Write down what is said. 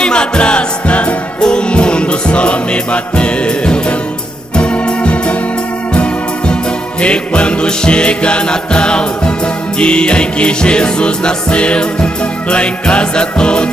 Madrasta, o mundo só me bateu. E quando chega Natal, dia em que Jesus nasceu, lá em casa todo.